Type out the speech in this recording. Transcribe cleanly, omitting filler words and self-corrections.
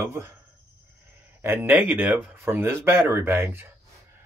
And negative from this battery bank.